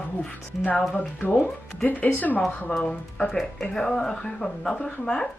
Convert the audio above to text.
Hoeft. Nou, wat dom. Dit is hem al gewoon. Oké, ik heb wel nog even wat natter gemaakt.